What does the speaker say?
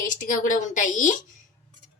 టేస్ట్గా కూడా ఉంటాయి.